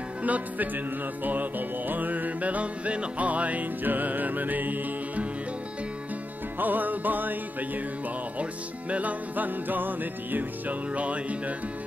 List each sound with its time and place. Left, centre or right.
0.2 s music: right
6.6 s music: right
8.9 s music: right